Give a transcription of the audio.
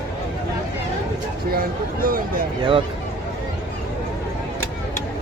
हे बघ.